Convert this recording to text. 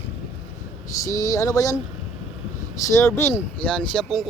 Si ano ba yan? Sir Bin. Yan, siya pong.